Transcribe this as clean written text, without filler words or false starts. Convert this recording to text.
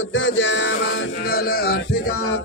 जय मंगल।